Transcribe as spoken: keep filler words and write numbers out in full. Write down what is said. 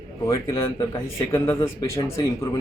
Provide केल्यानंतर काही सेकंदातच पेशंटचं इम्प्रूव्हमेंट.